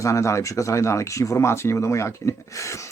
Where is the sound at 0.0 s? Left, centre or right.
Left.